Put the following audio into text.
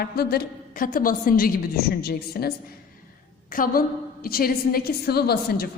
Farklıdır. Katı basıncı gibi düşüneceksiniz. Kabın içerisindeki sıvı basıncı.